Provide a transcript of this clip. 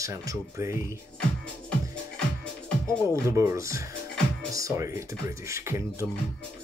Saint-Tropez, all over the world, sorry, the British Kingdom.